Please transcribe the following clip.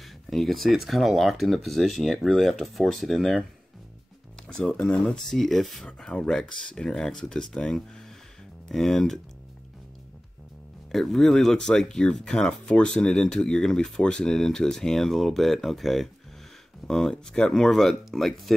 And you can see it's kind of locked into position. You really have to force it in there. So, and then let's see how Rexx interacts with this thing. And it really looks like you're kind of forcing it into, you're going to be forcing it into his hand a little bit. Okay. Well, it's got more of a like thin